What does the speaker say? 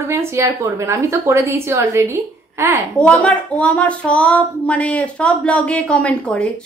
করবেন, শেয়ার করবেন। আমি তো করে দিয়েছি অলরেডি। হ্যাঁ, ও আমার সব মানে সব ব্লগে কমেন্ট করে।